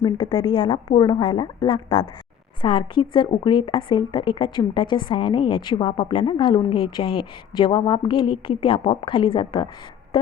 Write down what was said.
मिनटं तरी याला पूर्ण व्हायला लागतात. सारखीच जर उकळी येत असेल तर एका चिमटाच्या साहाय्याने याची वाफ आपल्याला घालून घ्यायची आहे. जेव्हा वाफ गेली की ते आपोआप खाली जातं. तर.